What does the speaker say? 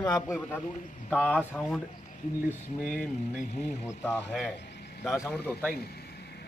मैं आपको ये बता दूं, दा साउंड इंग्लिश में नहीं होता है, दा साउंड तो होता ही नहीं।